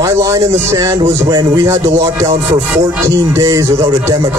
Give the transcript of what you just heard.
My line in the sand was when we had to lock down for 14 days without a Democrat.